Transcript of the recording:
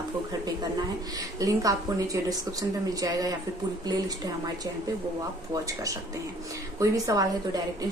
आपको घर पे करना है। लिंक आपको नीचे डिस्क्रिप्शन पे मिल जाएगा या फिर पूरी प्लेलिस्ट है हमारे चैनल पे, वो आप वॉच कर सकते हैं। कोई भी सवाल है तो डायरेक्ट।